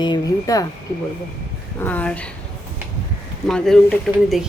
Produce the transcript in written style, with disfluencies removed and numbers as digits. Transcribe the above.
ভিউটা কি বলবো। আর মাদের রুমটা একটুখানি দেখি।